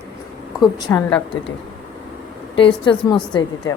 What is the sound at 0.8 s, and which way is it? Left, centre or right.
Speech, centre.